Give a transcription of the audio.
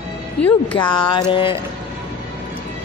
You got it.